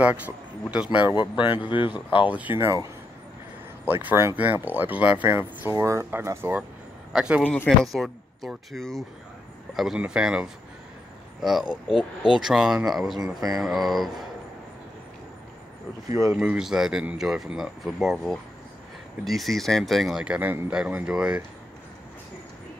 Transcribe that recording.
Sucks. It doesn't matter what brand it is, I'll let you know. Like, for example, I was not a fan of Thor. Not Thor. Actually, I wasn't a fan of Thor 2. I wasn't a fan of Ultron. I wasn't a fan of... There was a few other movies that I didn't enjoy from Marvel. The DC, same thing. Like, I don't enjoy.